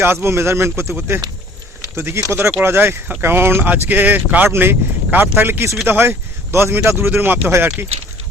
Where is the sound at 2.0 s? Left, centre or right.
Right.